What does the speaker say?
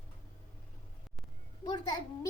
Burada.